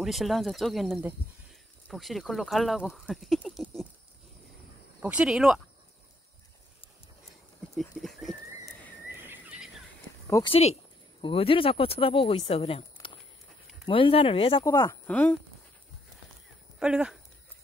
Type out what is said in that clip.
우리 신랑 저쪽에 있는데 복실이 글로 갈라고. 복실이 일로 와. 복실이 어디로 자꾸 쳐다보고 있어. 그냥 먼 산을 왜 자꾸 봐? 응? 빨리 가.